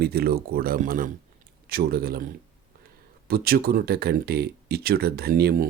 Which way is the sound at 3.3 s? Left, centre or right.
Right.